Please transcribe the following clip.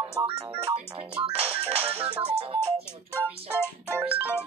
Une petite. Ce trésor appartient au Tout-Puissant.